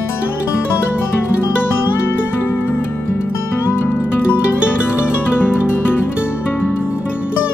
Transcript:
(no speech)